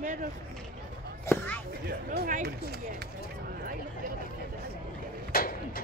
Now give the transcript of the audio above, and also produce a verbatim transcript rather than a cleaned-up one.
Middle school. No high school yet.